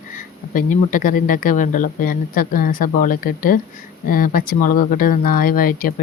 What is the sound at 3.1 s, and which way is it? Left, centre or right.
Speech, left.